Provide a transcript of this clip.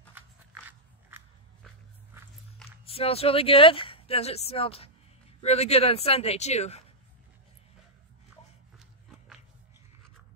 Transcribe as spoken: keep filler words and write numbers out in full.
Smells really good. Desert smelled really good on Sunday too.